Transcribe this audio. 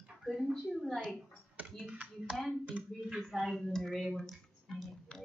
Couldn't you, like, you can increase the size of an array once it's made, right?